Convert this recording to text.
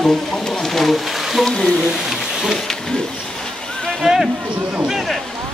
Binnen!